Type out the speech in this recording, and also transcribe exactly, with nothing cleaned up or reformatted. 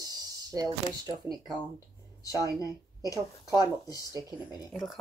Silvery stuff and it can't. Shiny. It'll climb up this stick in a minute. It'll.